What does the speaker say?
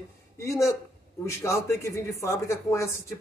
E, né, os carros têm que vir de fábrica com esse tipo.